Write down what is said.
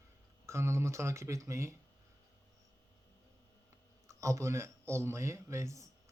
Kanalımı takip etmeyi, abone olmayı ve